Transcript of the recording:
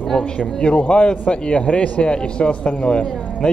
В общем, и ругаются, и агрессия, и все остальное.